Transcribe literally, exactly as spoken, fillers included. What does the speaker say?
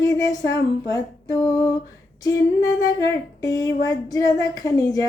ಇದೆ ಸಂಪತ್ತು, ಚಿನ್ನದ ಗಟ್ಟಿ ವಜ್ರದ ಖನಿಜ.